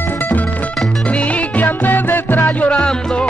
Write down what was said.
Ni que ande detrás llorando.